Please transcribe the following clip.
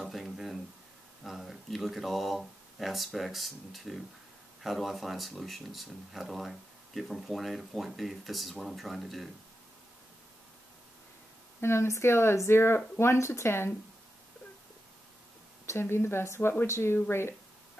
Something, then you look at all aspects into how do I find solutions and how do I get from point A to point B if this is what I'm trying to do. And on a scale of 1 to 10, 10 being the best, what would you rate